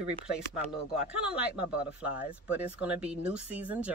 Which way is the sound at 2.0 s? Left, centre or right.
Centre.